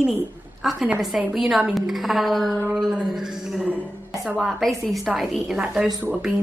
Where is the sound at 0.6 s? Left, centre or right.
Centre.